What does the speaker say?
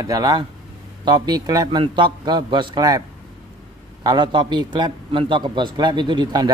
Adalah topi klep mentok ke bos klep. Kalau topi klep mentok ke bos klep itu ditandai.